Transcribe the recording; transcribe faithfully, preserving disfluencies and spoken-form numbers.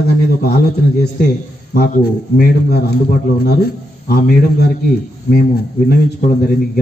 అనేది ఒక ఆలోచన చేస్తే మాకు మేడం గారు అందుబాటులో ఉన్నారు. ఆ మేడం గారికి మేము విన్నవించుకోవడం జరిగింది.